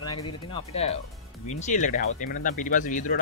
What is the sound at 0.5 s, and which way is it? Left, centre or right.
Speech, centre.